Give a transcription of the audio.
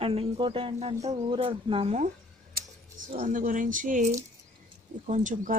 And ఇంకోటి ఏంటంటే ఊరు వెళ్తున్నాము, సో అందు గురించి కొంచెం.